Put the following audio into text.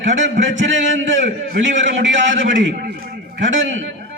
கடன் பிரச்சனையிலிருந்து வெளிவர முடியாதபடி, கடன்